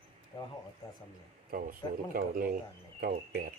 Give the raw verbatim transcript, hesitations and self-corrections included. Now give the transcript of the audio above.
แต่ว่าเขาเอาตาซ้ำนี่ เก้าศูนย์เก้าหนึ่งเก้าแปด